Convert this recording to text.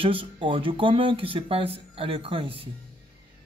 Chose hors du commun qui se passe à l'écran ici.